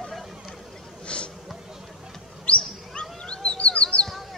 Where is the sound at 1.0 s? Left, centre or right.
Left.